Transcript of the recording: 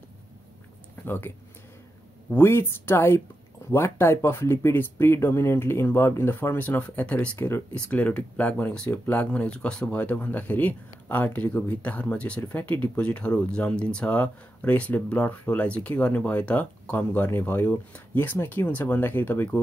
Okay, what type of lipid is predominantly involved in the formation of atherosclerotic plaque भनेको चाहिँ यो plaque भनेको चाहिँ कस्तो भयो त भन्दाखेरि आर्टरीको भित्ताहरूमा चाहिँ यसरी फ्याटी डिपोजिटहरू जम्दिन्छ र यसले ब्लड फ्लोलाई चाहिँ के गर्ने भयो त? कम गर्ने भयो। यसमा के हुन्छ भन्दाखेरि तपाईँको।